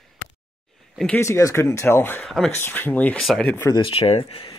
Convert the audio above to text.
In case you guys couldn't tell, I'm extremely excited for this chair.